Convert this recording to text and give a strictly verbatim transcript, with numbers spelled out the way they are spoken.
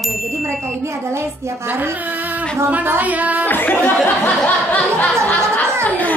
Jadi mereka ini adalah yang setiap hari nonton. Ya?